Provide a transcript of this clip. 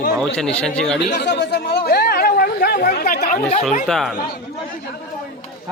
भाऊच्या निशांची गाडी आणि सुलतान.